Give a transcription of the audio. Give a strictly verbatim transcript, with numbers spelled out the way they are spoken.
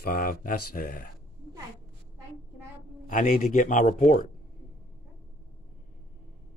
Five. That's uh, Okay. Thank. Can I help you? I need to get my report.